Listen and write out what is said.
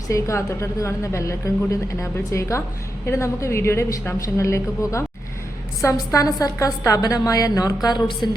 ചെയ്യുക. തൊട്ടടുത്ത് കാണുന്ന ബെല്ലൈക്കൺ കൂടി ഒന്ന് എനാബിൾ ചെയ്യുക. ഇനി നമുക്ക് വീഡിയോയുടെ വിശദാംശങ്ങളിലേക്ക് പോകാം. സംസ്ഥാന സർക്കാർ സ്ഥാപനമായ നോർക്ക റൂട്ട്സിന്റെ